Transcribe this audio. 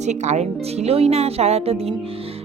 Current ছিলই না সারাটা দিন।